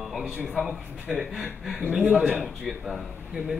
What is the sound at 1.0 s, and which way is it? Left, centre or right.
Speech, right.